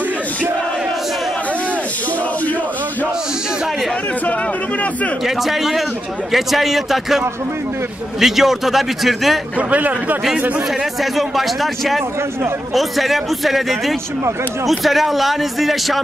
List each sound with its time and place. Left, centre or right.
5.2 s speech: centre
9.6 s a man's voice: right
11.0 s speech: centre